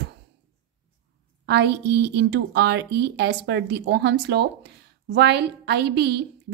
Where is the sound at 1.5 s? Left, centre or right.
Right.